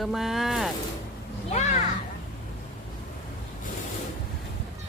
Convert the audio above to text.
อะมาก Yeah.